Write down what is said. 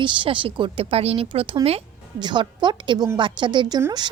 বিশ্বাসই করতে পারিনি প্রথমে। ঝটপট এবং বাচ্চাদের জন্য।